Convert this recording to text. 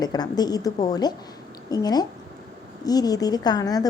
എടുക്കണം. ഇത് ഇതുപോലെ ഇങ്ങനെ ഈ രീതിയിൽ കാണുന്നത്.